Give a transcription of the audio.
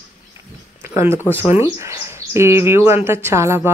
అందుకోసమని ఈ వ్యూ అంతా చాలా బాగా.